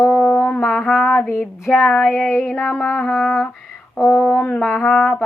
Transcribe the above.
ఓం మహావిద్యాయై నమః. ఓం మహా.